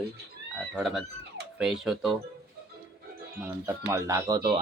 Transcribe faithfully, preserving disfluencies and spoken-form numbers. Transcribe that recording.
आता थोडा मग फ्रेश होतो, मग नंतर तुम्हाला दाखवतो.